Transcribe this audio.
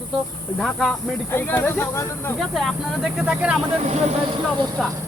Dhaka medical কলেজে। ঠিক আছে, আপনারা দেখতে থাকেন আমাদের জুয়েল ভাইয়ের কি অবস্থা।